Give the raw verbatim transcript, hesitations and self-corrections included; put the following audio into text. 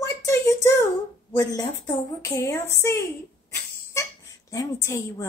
What do you do with leftover K F C? Let me tell you what.